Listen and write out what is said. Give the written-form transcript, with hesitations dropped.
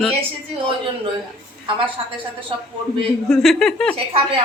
নিয়ে এসেছি ওই জন্যই, আমার সাথে সাথে সব পড়বে, শেখাবে।